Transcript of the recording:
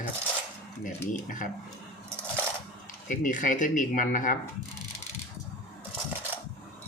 ครับ แบบนี้นะครับ เทคนิคใครเทคนิคมันนะครับ